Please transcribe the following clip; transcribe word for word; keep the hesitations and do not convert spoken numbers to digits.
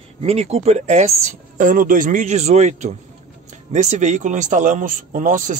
Mini Cooper S, ano dois mil e dezoito. Nesse veículo instalamos o nosso